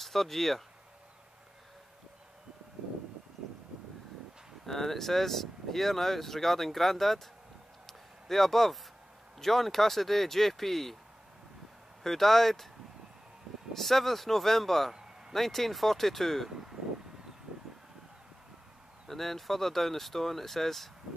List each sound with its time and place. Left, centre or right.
0.0 s speech: centre
4.6 s speech: centre
7.8 s a sound: centre
9.4 s speech: centre
12.0 s speech: centre
13.7 s speech: centre
14.9 s a sound: centre
15.3 s speech: centre
16.4 s speech: centre
19.0 s speech: centre